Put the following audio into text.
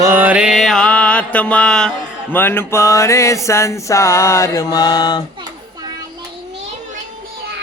પરે હાથમાં, મન પરે સંસારમાં. પૈસા લઈને મંદિર.